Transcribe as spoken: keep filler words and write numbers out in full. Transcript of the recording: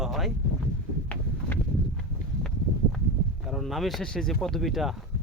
হয়, কারণ নামের শেষে যে পদবিটা।